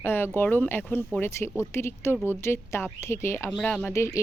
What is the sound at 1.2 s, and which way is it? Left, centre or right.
Speech, left.